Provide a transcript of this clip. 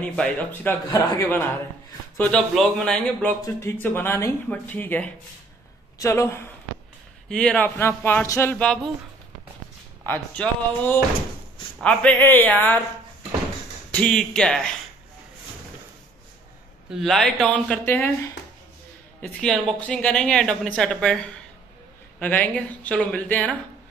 नहीं पाई, अब सीधा घर आके बना रहे हैं। सोचा ब्लॉग बनाएंगे, ब्लॉग तो ठीक से बना नहीं, बट ठीक है। चलो ये रहा अपना पार्सल बाबू, आ जाओ बाबू। अबे यार ठीक है, लाइट ऑन करते हैं, इसकी अनबॉक्सिंग करेंगे एंड अपने सेटअप पे लगाएंगे। चलो मिलते हैं ना।